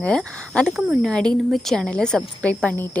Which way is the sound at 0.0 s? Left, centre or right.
Centre.